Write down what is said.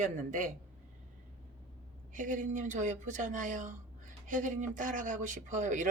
였는데 해그리님 저 예쁘잖아요. 해그리님 따라가고 싶어요.